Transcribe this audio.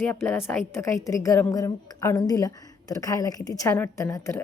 आपल्याला असं आयतं काहीतरी गरम गरम आणून दिलं तर खायला किती छान वाटतं ना. तर.